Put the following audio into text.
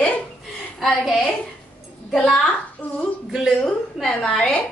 Okay, ဂလာဥ glue မှန်ပါတယ်။